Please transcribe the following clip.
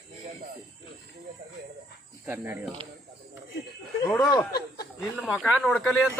ಕನ್ನಡಿ. ನೋಡು, ನಿನ್ನ ಮುಖ ನೋಡ್ಕಲಿ ಅಂತ.